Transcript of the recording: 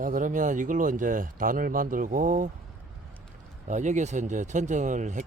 자, 그러면 이걸로 이제 단을 만들고 여기에서 이제 천정을.